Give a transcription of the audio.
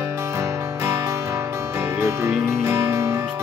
May your dreams